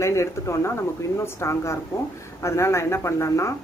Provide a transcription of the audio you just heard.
Line எடுத்துட்டோம்னா நமக்கு இன்னும் ஸ்ட்ராங்காக இருக்கும். அதனால் நான் என்ன பண்ணலான்னா,